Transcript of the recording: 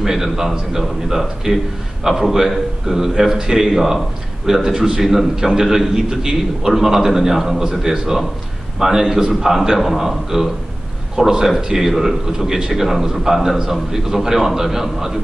조심해야 된다는 생각을 합니다. 특히 앞으로 그 FTA가 우리한테 줄 수 있는 경제적 이득이 얼마나 되느냐 하는 것에 대해서 만약 이것을 반대하거나 그 KOLOS FTA를 조기에 체결하는 것을 반대하는 사람들이 그것을 활용한다면 아주